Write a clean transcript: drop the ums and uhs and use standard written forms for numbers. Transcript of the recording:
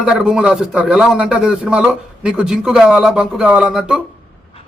అక్కడ భూములు రాసిస్తారు. ఎలా ఉందంటే అదే సినిమాలో నీకు జింకు కావాలా బంకు కావాలా అన్నట్టు.